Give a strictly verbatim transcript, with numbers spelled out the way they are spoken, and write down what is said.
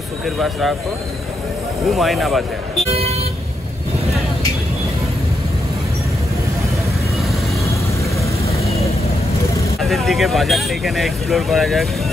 সুখের বাস রাখো, ঘুম হয় না বাসে। রাতের দিকে বাজারটা এখানে এক্সপ্লোর করা যাক।